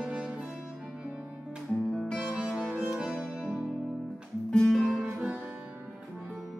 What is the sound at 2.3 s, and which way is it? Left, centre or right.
Music, centre.